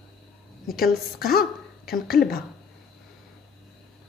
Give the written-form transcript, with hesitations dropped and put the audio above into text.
ملي كنلصقها كنقلبها.